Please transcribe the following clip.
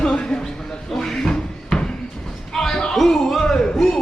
ฮู้เอ้ยฮู้